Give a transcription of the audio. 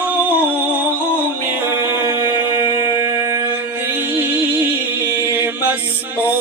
يوم ذي مسغبة۔